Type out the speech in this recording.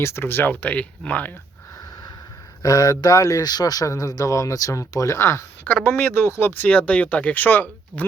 Каністру взяв та й маю. Далі, що ще не давав на цьому полі? А, карбаміду, хлопці, я даю так. Якщо в